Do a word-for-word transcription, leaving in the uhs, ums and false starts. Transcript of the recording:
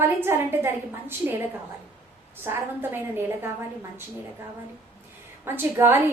ఫలించాలంటే దానికి మంచి నేల కావాలి, సారవంతమైన నేల కావాలి, మంచి నేల కావాలి, మంచి గాలి.